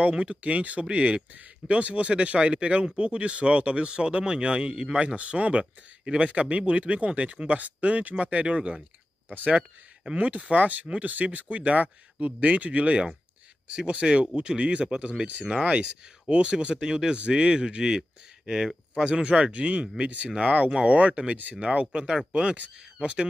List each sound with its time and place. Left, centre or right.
0.2 s speech: right
9.3 s speech: right
13.7 s speech: right
21.9 s speech: centre